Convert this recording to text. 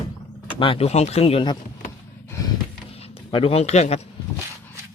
มาดูห้องเครื่องยนต์ครับ มาดูห้องเครื่องครับ